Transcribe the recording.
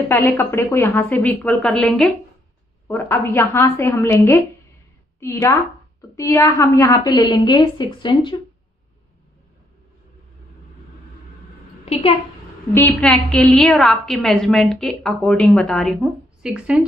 पहले कपड़े को यहाँ से भी इक्वल कर लेंगे और अब यहाँ से हम लेंगे तीरा। तो तीरा हम यहाँ पे ले लेंगे 6 इंच, ठीक है, डीप नेक के लिए और आपके मेजरमेंट के अकॉर्डिंग बता रही हूँ 6 इंच।